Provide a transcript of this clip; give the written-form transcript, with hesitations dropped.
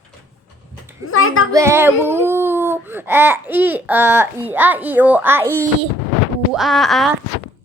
ใส่ตรง เววูเออีเออีอาอีโออาอีอูอาอา